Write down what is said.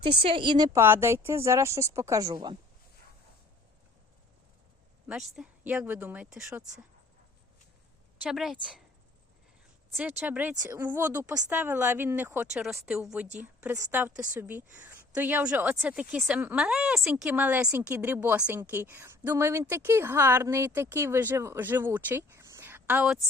І не падайте, зараз щось покажу вам. Бачите, як ви думаєте, що це? Чабрець. Це чабрець у воду поставила, а він не хоче рости у воді. Представте собі. То я вже оце такий сам малесенький, малесенький, дрібосенький. Думаю, він такий гарний, такий живучий. А оце.